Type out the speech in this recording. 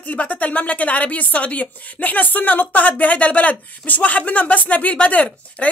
اللي بعتتها المملكة العربية السعودية. نحن السنة نضطهد بهيدا البلد، مش واحد منهم بس نبيل بدر.